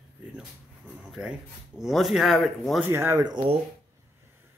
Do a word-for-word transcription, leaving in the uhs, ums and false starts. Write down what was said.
You know, okay. Once you have it, once you have it all.